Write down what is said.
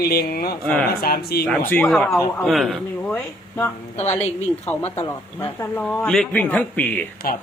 เล็งๆเนาะเข้ามา3-4 งวด 3-4งวด เอา เออ นี่โอ้ยเนาะ แต่ว่าเลขวิ่งเข้ามาตลอด มาตลอด เลขวิ่งทั้งปี ครับ